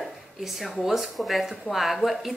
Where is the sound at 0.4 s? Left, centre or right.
Centre.